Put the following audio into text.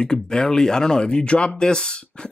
You could barely, I don't know, if you drop this,